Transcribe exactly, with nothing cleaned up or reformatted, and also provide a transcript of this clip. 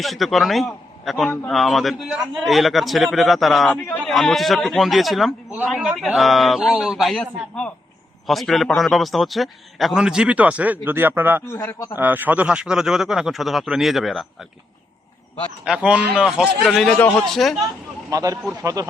নিশ্চিতকরণেই এখন আহ, আমাদের এই এলাকার ছেলেপেলেরা তারা, আমি ওসি সাহেবকে ফোন দিয়েছিলাম, হসপিটালে পাঠানোর ব্যবস্থা হচ্ছে। এখন উনি জীবিত আছে। যদি আপনারা আহ, সদর হাসপাতালে যোগাযোগ করেন, এখন সদর হাসপাতালে নিয়ে যাবে এরা আর কি। এখন হসপিটালে নিয়ে যাওয়া হচ্ছে মাদারীপুর সদর।